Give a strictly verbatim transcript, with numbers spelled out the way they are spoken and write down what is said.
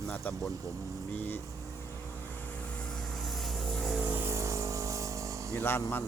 หน้าตำบลผมมี มีลานมัน